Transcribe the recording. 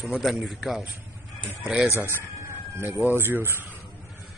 Somos damnificados, empresas, negocios.